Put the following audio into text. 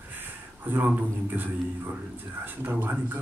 허진호 감독님께서 이걸 이제 하신다고 하니까.